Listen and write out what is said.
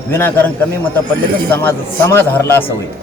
विनाकारण कमी मतं पडले तर समाज हरला असं होईल.